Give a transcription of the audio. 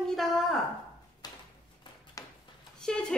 입니다. 시의.